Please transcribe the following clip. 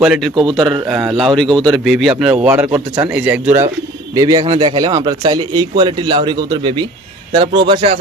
কোয়ালিটির কবুতর, লাহোরি কবুতরের বেবি আপনারা অর্ডার করতে চান, এই যে একজোড়া বেবি এখানে দেখাইলাম, আপনারা চাইলে এই কোয়ালিটির লাহোরি কবুতর বেবি যারা প্রবাসে আছেন।